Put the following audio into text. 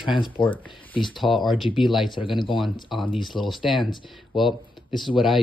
Transport these tall RGB lights that are going to go on these little stands. Well, this is what I